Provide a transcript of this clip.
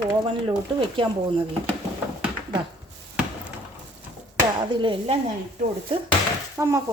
ഓവനിലോട്ട് വെക്കാൻ പോകുന്നത്. ഇതാ അതിലെല്ലാം ഞാൻ ഇട്ട് കൊടുത്ത് നമുക്ക്.